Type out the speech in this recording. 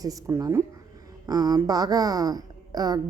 వేసుకున్నాను. బాగా.